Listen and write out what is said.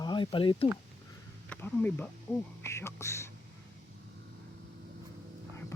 Ay pala ito. Parang may ba. Oh, shucks. Ay.